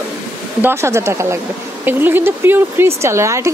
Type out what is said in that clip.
10,000 টাকা লাগবে। এগুলো কিন্তু পিওর ক্রিস্টালের। আর এটা।